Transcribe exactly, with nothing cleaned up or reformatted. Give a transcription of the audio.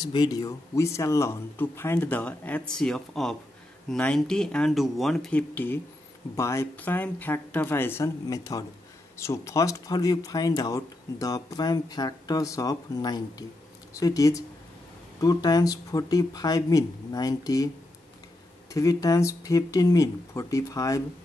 This video we shall learn to find the H C F of ninety and one fifty by prime factorization method. So first of all we find out the prime factors of ninety. So it is two times forty-five mean ninety, three times fifteen mean forty-five,